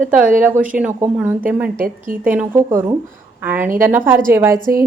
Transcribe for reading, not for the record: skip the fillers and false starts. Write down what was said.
तर तळलेल्या गोष्टी नको म्हणून ते म्हणतात की ते नको करू आणि त्यांना फार जेवायचंही.